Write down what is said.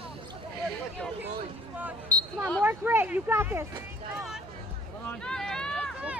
Come on, more grit. You got this.